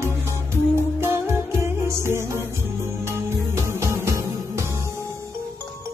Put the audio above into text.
不敢假声天。